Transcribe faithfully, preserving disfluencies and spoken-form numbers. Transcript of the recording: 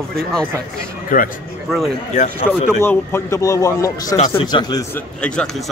The Alpex. Correct. Brilliant. Yeah, It's got the double oh point double oh one lux sensitivity. That's exactly the, exactly the